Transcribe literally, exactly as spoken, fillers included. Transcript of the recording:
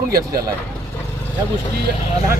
घेतलेला आहे. ह्या गोष्टी आणि हा.